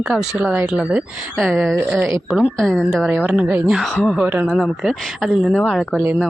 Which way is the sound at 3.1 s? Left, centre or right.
Centre.